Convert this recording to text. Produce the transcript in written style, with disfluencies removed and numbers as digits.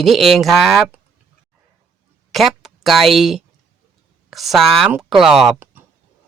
นี่เองครับ แคบไก่ สามกรอบ